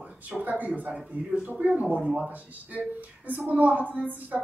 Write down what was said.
嘱託医をされている特養の方にお渡しして、そこの発熱した